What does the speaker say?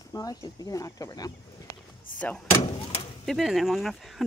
Well, actually, it's beginning of October now. So they've been in there long enough.